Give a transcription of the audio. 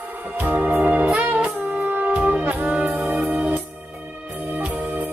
(no speech)